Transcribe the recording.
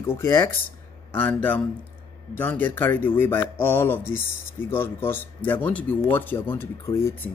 OKX, and don't get carried away by all of these figures because they are going to be what you are going to be creating.